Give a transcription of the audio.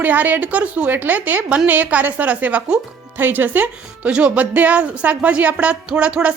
હારે એડ કરશું એટલે તે બંને એક હારે સરસ એવા કૂક થઈ જશે. તો જો બધે આ શાકભાજી આપણા થોડા થોડા.